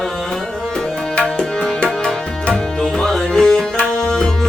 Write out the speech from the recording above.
তোমারে।